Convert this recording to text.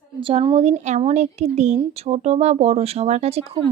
জন্মদিন এমন একটি দিন, ছোট বা বড় সবার কাছে খুব।